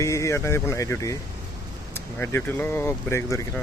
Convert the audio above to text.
అనేది ఇప్పుడు night duty. Night డ్యూటీలో బ్రేక్ దొరికిన.